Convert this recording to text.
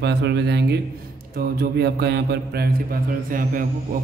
Password पे जाएंगे तो जो भी आपका यहाँ पर प्राइवेसी पासवर्ड है यहाँ पे आपको।